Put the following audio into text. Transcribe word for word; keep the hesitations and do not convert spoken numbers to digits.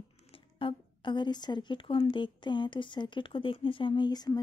अब अगर इस सर्किट को हम देखते हैं तो इस सर्किट को देखने से हमें ये समझ।